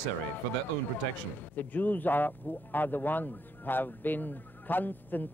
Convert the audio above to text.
For their own protection. The Jews are the ones who have been constantly.